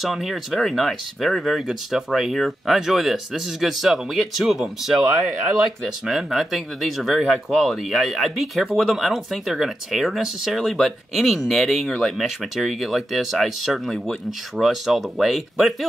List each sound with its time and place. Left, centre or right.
0.0 s speech: centre
6.0 s speech: centre